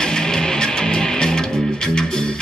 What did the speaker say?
(no speech)